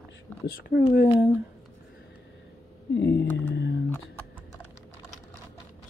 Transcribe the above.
Shove the screw in and